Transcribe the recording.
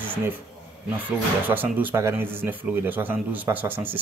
19 nan Florida, 72 pa 99 Florida, 72 pa 66.